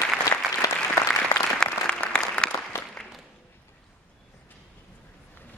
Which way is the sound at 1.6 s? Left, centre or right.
Centre.